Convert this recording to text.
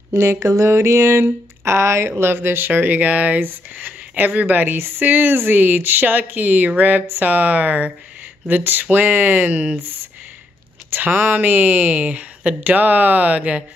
Nickelodeon. I love this shirt, you guys. Everybody, Susie, Chucky, Reptar, the twins, Tommy, the dog.